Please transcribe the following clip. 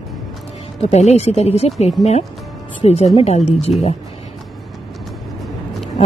तो पहले इसी तरीके से प्लेट में आप फ्रीज़र में डाल दीजिएगा।